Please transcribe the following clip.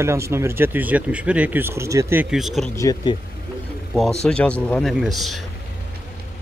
Байланыш номери 771 247 247. Баасы жазылган эмес.